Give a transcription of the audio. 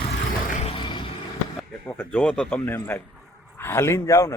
એક વખત જોવો તો તમને એમ થાય, હાલીને જાઓ ને.